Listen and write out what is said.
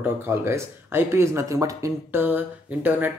Protocol, guys. IP is nothing but Internet.